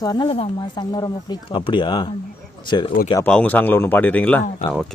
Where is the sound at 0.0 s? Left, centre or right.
Centre.